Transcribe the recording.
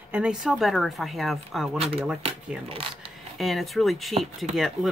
And they sell better if I have one of the electric candles. And it's really cheap to get